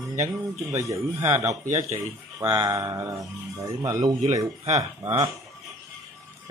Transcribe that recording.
Nhấn chúng ta giữ ha, đọc cái giá trị và để mà lưu dữ liệu ha. Đó.